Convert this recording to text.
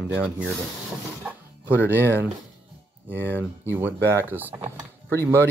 Down here to put it in, and he went back. It's pretty muddy.